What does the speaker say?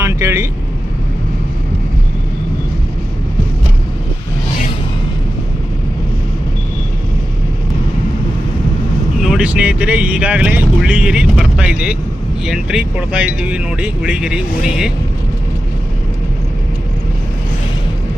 ಅಂತೇಳಿ. ನೋಡಿ ಸ್ನೇಹಿತರೆ, ಈಗಾಗಲೇ ಉಳ್ಳಿಗಿರಿ ಬರ್ತಾ ಇದೆ. ಎಂಟ್ರಿ ಕೊಡ್ತಾ ಇದ್ದೀವಿ ನೋಡಿ ಉಳ್ಳಿಗಿರಿ ಊರಿಗೆ.